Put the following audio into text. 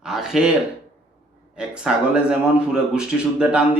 আখের এক ছাগলে যেমন পুরো গোষ্ঠী শুদ্ধ টান।